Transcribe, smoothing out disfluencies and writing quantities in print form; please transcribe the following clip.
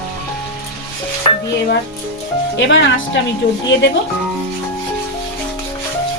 দিয়ে এবার আঁচটা আমি জোর দিয়ে দেব।